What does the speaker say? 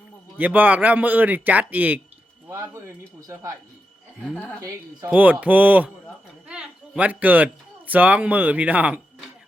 อย่าบอกแล้วมื้ออื่นนี่จัดอีก ว่ามื้ออื่นมีผู้เซอร์ไพรส์อีก เค้กอีกสอง โพดโพ วันเกิดสองมื้อพี่น้อง